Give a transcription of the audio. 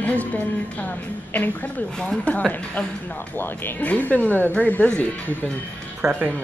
It has been an incredibly long time of not vlogging. We've been very busy. We've been prepping.